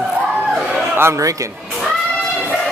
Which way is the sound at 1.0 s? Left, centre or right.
Right.